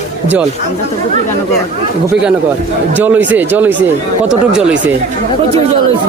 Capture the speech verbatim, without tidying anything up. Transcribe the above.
জল গোপিকানগর। জল হইছে, জল হইছে, কতটুক জল হইছে? প্রচুর জল হয়েছে।